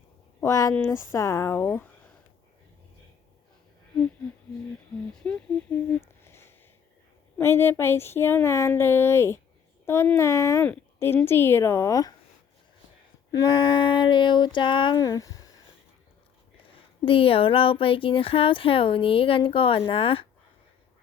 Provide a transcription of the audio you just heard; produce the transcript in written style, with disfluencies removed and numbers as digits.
วันเสาร์ ไม่ได้ไปเที่ยวนานเลย ต้นน้ำ ลิ้นจี่เหรอ มาเร็วจัง เดี๋ยวเราไปกินข้าวแถวนี้กันก่อนนะ